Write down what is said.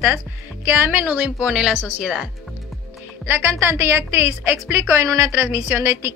Que a menudo impone la sociedad. La cantante y actriz explicó en una transmisión de TikTok.